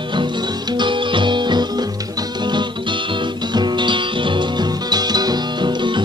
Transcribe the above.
(no speech)